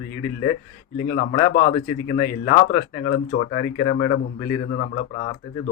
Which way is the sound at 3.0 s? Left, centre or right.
Left.